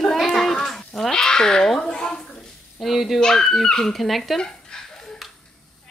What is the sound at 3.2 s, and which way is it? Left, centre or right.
Speech, centre.